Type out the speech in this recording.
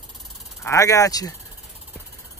I got you.